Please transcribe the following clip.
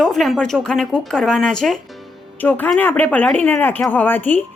લો flame પર ચોખાને cook કરવાના છે. ચોખાને આપણે પલાળીને રાખ્યા હોવાથી.